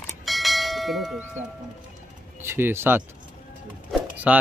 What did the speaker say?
कितने थे? 4, 5, 6, 7, 7।